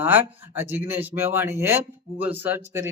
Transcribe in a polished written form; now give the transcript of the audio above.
આ Jignesh મેવાણીએ Google search કરી.